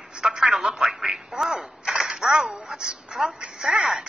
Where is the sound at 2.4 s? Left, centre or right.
Centre.